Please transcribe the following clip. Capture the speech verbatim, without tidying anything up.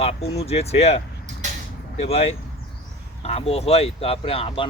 બાપુનું જે છે કે ભાઈ આંબો હોય તો આપણે આંબાના.